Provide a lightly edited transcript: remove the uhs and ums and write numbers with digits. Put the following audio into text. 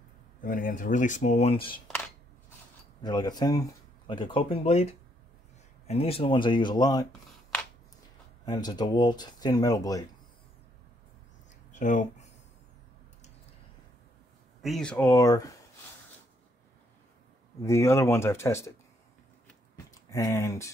And then again, the really small ones, they're like a thin, like a coping blade. And these are the ones I use a lot. And it's a DeWalt thin metal blade. So these are the other ones I've tested. And